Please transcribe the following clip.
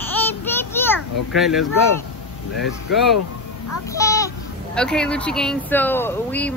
Okay, let's go. Let's go. Okay. Okay, Lucci Gang, so we